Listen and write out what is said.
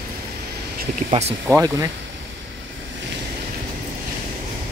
Acho que aqui passa um córrego, né?